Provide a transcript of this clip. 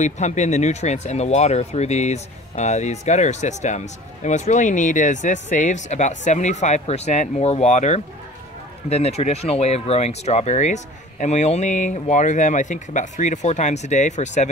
We pump in the nutrients and the water through these gutter systems. And what's really neat is this saves about 75% more water than the traditional way of growing strawberries. And we only water them, I think, about 3 to 4 times a day for 7